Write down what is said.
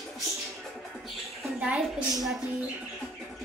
E dai, sbrigati.